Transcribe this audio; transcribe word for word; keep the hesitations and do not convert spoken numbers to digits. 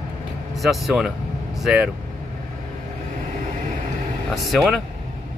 Desaciona, zero. Aciona.